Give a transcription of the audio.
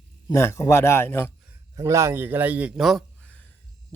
นะก็ว่าได้เนาะข้างล่างอีกอะไรอีกเนาะ